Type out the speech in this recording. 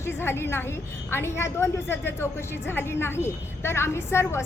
झाली नाही आणि ह्या 2 दिवसात जर चौकशी झाली नाही तर आम्ही सर्व.